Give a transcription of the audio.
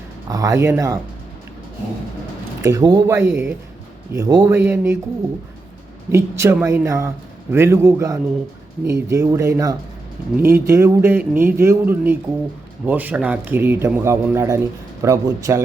ఆయన యెహోవాయే నీకు నిత్యమైన వెలుగుగాను నీ దేవుడు నీకు భూషణ కిరీటముగా ఉన్నాడని ప్రభు.